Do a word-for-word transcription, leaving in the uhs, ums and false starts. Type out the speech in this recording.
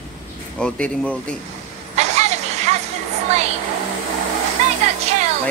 Ulti, timbul ulti. An enemy has been slain. Mega kill.